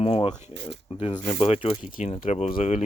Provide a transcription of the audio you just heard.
Умовах один з небагатьох, який не треба взагалі.